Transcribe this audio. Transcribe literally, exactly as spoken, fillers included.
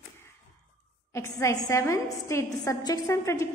Exercise seven. State the subjects and predicates.